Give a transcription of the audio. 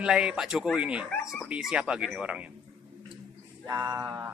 Nilai Pak Jokowi ini seperti siapa gini orangnya? Ya.